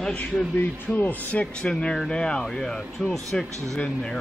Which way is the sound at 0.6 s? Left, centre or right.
Left.